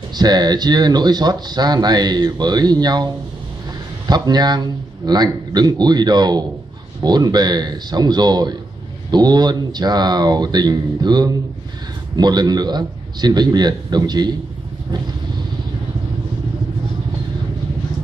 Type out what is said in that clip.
Sẻ chia nỗi xót xa này với nhau. Thắp nhang lạnh đứng cúi đầu, bốn bề sóng dội tuôn trào tình thương. Một lần nữa xin vĩnh biệt đồng chí.